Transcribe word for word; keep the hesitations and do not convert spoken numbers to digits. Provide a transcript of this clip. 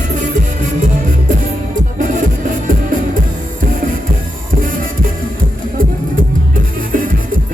ขอบคุณค่ะ ขอบคุณ